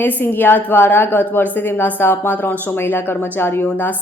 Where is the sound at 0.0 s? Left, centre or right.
Left.